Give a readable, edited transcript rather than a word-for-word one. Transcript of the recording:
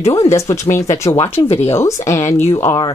Doing this, which means that you're watching videos and you are